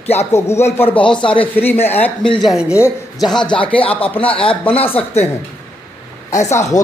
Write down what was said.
कि आपको गूगल पर बहुत सारे फ्री में ऐप मिल जाएंगे जहां जाके आप अपना ऐप बना सकते हैं। ऐसा हो।